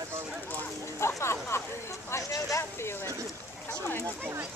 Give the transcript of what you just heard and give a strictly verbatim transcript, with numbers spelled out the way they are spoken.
I know that feeling. Come on.